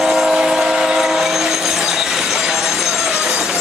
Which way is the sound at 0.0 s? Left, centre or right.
Centre.